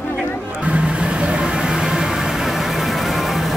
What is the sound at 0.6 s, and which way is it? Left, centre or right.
Vehicle, centre.